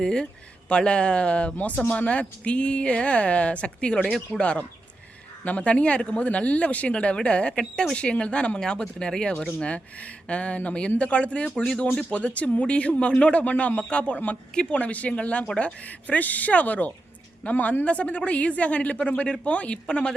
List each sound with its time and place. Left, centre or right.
0.0 s speech: centre